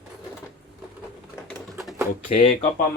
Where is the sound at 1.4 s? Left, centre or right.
Centre.